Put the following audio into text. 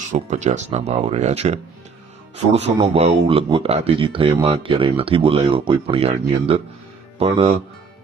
50ના ભાવ રહ્યા છે. 1600નો ભાવ લગભગ આ તેજી થઈ એમાં ક્યારેય નથી બોલાયો કોઈ પણ યાર્ડની અંદર પણ.